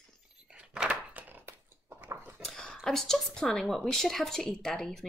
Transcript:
I was just planning what we should have to eat that evening.